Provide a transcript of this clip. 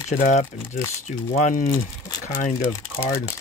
It up and just do one kind of card.